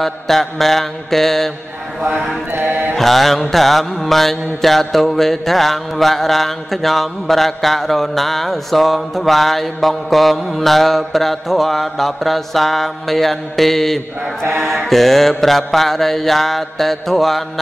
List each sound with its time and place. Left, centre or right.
0.0 s mantra: centre
2.6 s mantra: right
3.0 s mantra: centre
14.4 s mantra: right
14.7 s mantra: centre